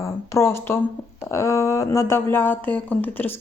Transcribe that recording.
Просто надавляти кондитерський.